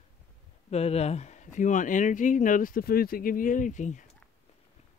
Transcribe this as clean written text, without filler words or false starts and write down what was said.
But if you want energy, notice the foods that give you energy.